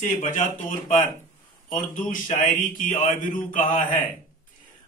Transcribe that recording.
बजा तौर पर उर्दू शायरी की आबरू कहा है।